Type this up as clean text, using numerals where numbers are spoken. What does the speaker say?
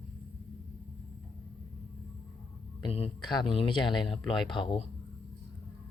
เป็นคราบอย่างนี้ไม่ใช่อะไรนะครับ รอยเผา